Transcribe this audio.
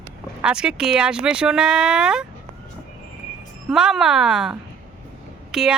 আজকে কে আসবে সোনা? মামা। কে?